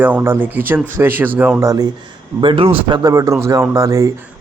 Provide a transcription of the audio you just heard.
ఉండాలి, కిచెన్ స్పేషియస్గా ఉండాలి, బెడ్రూమ్స్ పెద్ద బెడ్రూమ్స్గా ఉండాలి.